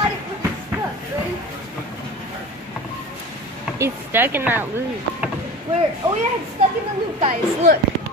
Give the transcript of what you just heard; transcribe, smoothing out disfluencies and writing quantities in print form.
It's stuck in that loop. Where? Oh yeah, it's stuck in the loop, guys. Look.